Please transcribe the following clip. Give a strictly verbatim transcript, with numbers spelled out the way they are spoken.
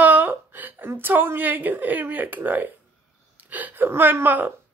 And Tony Hagen area, can I have my mom?